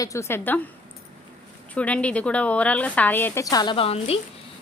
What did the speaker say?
చూసేద్దాం. చూడండి, ఇది కూడా ఓవరాల్గా శారీ అయితే చాలా బాగుంది.